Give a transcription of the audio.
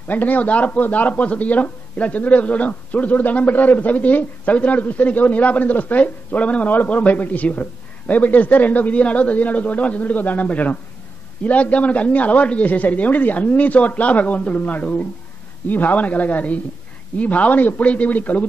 వెంటనే దారపోస తీయడం, ఇలా చంద్రుడు వైపు చూడడం, చూడు చూడు దండం పెట్టారు, రేపు సవితి నాడు చూస్తే నీకేవో నీలాపనిందలు వస్తాయి చూడమని మన వాళ్ళు పూర్వం భయపెట్టేసేవారు. భయపెట్టేస్తే రెండో విధి నాడో తది నాడో చూడడం, చంద్రుడికి దండం పెట్టడం, ఇలాగా మనకు అన్ని అలవాట్లు చేసేసారు. ఇదేమిటిది? అన్ని చోట్ల భగవంతుడు ఉన్నాడు. ఈ భావన కలగాలి. ఈ భావన ఎప్పుడైతే వీడికి కలుగుతుందో